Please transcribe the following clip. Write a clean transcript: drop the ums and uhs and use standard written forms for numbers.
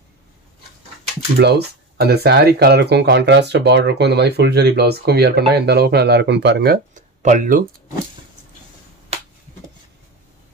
Blouse அந்த sari கலருக்கும் contrast பார்டருக்கும் இந்த மாதிரி ஃபுல் ஜரி பிளவுஸ்க்கும் வியர் பண்ணால் எந்த அளவுக்கு நல்லா இருக்கும்னு பாருங்க. பல்லு.